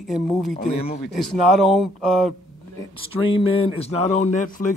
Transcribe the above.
In movie theaters. It's not on streaming. It's not on Netflix.